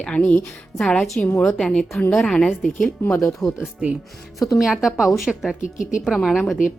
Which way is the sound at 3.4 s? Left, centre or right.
Centre.